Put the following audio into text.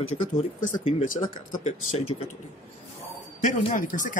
Giocatori, questa qui invece è la carta per 6 giocatori. Per ognuna di queste carte